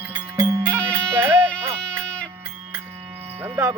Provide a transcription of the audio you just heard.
இப்ப நந்தா.